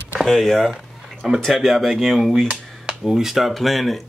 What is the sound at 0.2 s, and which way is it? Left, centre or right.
Speech, centre.